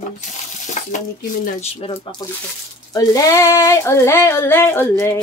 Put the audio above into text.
Sila Nicki Minaj. Meron pa ako dito. Olay! Olay! Olay! Olay!